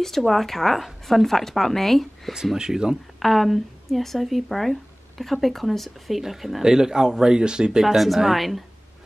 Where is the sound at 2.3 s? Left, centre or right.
Centre.